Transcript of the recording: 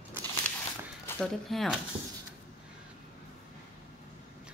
Câu tiếp theo.